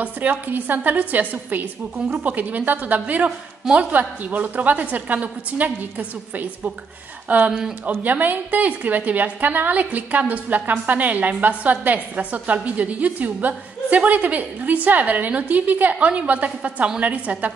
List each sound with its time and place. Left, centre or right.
0.0 s a woman's voice: right